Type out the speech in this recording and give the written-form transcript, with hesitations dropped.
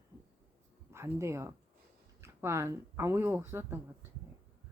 반대요. 약간 아무 이유 없었던 것 같아요.